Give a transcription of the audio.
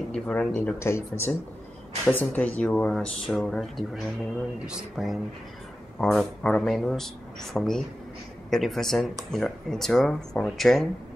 Different in the case function. Function case you show that different menu, expand or menus for me. If the function enter for a chain.